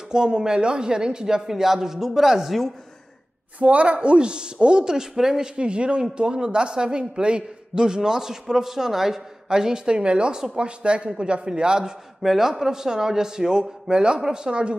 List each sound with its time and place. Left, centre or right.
0.1 s speech: centre
3.5 s a man's voice: right; by 5.5 s centre
5.6 s a man's voice: right
12.2 s speech: centre; by 14.8 s right